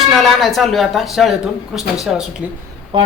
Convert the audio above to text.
कृष्णाला आणायला चाललोय आता शाळेतून. कृष्णाची शाळा सुटली.